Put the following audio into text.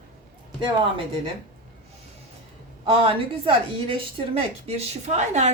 Devam edelim. Aa, ne güzel, iyileştirmek, bir şifa enerjisi.